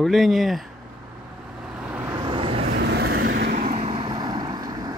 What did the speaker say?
Управление.